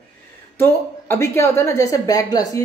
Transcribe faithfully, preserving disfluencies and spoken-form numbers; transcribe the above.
तो अभी क्या होता है ना, जैसे बैक ग्लास, ये।